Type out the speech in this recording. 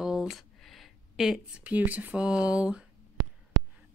It's beautiful.